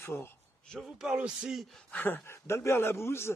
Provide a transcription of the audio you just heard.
Fort. Je vous parle aussi d'Albert Labouze.